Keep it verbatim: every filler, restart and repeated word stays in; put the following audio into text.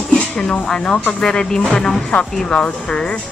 Issue nung ano, pagre-redeem ko ng Shopee voucher.